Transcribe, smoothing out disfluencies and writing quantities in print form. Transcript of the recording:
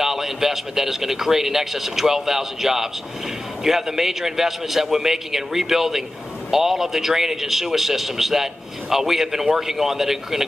investment that is going to create in excess of 12,000 jobs. You have the major investments that we're making in rebuilding all of the drainage and sewer systems that we have been working on that are going to